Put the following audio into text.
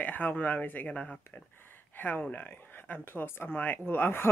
Hell no, is it going to happen? Hell no. And plus, I'm like, well, I